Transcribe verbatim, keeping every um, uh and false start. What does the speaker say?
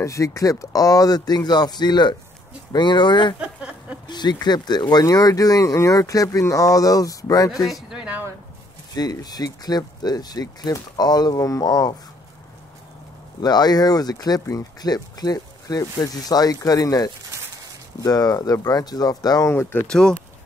She clipped all the things off. See, look. Bring it over here. She clipped it. When you were doing, when you were clipping all those branches, She's doing that one. She she clipped it. She clipped all of them off. Like all you heard was a clipping, clip, clip, clip. Because she saw you cutting that the the branches off that one with the tool.